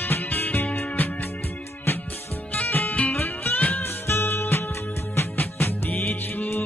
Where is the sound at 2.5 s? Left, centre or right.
Left.